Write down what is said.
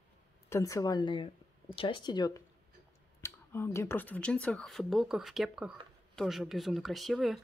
Танцевальная часть идет, где просто в джинсах, футболках, в кепках. Тоже безумно красивые.